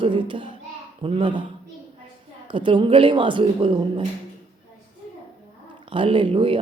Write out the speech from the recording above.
ஆசீர்வதித்தார். உண்மைதான். கர்த்தர் உங்களையும் ஆசீர்வதிப்பது உண்மை. அல்லேலூயா.